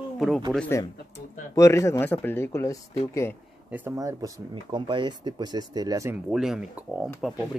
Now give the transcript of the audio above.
Puro risa con esa película. Es, digo que esta madre, pues mi compa este, pues le hacen bullying a mi compa, pobre.